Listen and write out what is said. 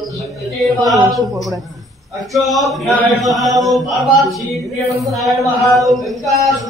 అక్షోభ్యాయ నమః. ఓం పార్వాక్షీ ప్రియనందనాయ నమః. ఓం గంగా.